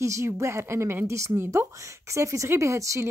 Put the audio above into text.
كيجي واعر. أنا ما عنديش نيدو، اكتفيت غير بهذا الشيء.